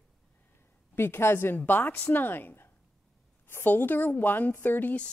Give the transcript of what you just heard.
Because in box 9, folder 136,